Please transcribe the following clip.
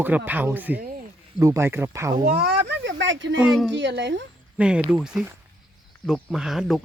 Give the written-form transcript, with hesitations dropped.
กระเพราสิ ดูใบกระเพรา ว้าไม่ไปแบกคะแนนเกียเลย แน่ดูสิ ดกมหาดก